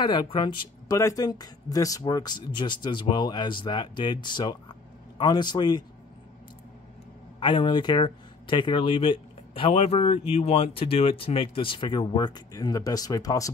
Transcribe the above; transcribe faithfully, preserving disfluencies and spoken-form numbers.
Ab crunch, but I think this works just as well as that did. So honestly, I don't really care. Take it or leave it. However you want to do it to make this figure work in the best way possible.